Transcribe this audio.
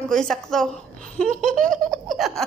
Ko insakto.